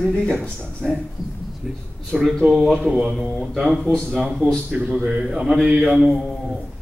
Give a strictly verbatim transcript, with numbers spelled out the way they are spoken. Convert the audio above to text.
に冷却したんですね。それとあとあの downforce downforce っていうことで、あまりあの。